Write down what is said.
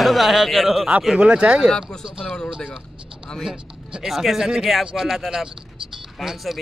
आया करो। आप कुछ बोलना चाहेंगे? आपको 100 फॉलोअर और देगा। आमीन। इसके सदके आपको अल्लाह ताला 500।